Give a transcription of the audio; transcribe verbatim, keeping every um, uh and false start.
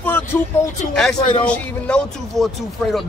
For two four two Fredo. Actually, do she even know two four two Fredo?